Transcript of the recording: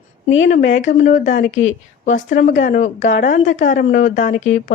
నేను మేఘమును దానికి వస్త్రముగాను గాఢాంధకారమును దానికి.